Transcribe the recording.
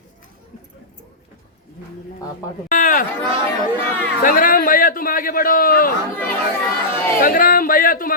संग्राम भैया, तुम आगे बढ़ो. संग्राम भैया, तुम.